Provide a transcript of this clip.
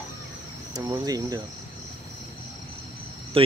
Em muốn gì cũng được.